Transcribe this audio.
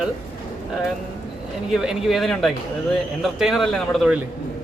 എനിക്ക് വേദന ഉണ്ടാക്കി. അതായത് എന്റർടൈനർ അല്ലേ നമ്മുടെ തൊഴിൽ.